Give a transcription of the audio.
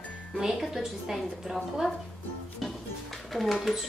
mleka, to ću da stavim da prokuva. Pomutit ću.